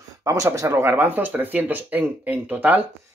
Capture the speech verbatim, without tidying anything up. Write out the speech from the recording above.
Vamos a pesar los garbanzos, trescientos en, en total.